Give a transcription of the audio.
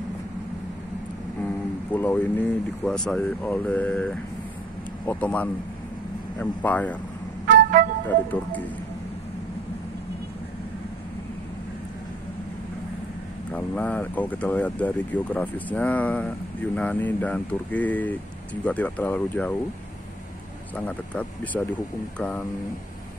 Pulau ini dikuasai oleh Ottoman Empire dari Turki. Karena kalau kita lihat dari geografisnya, Yunani dan Turki juga tidak terlalu jauh, sangat dekat, bisa dihubungkan.